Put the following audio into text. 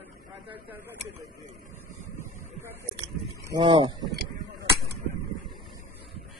Ha.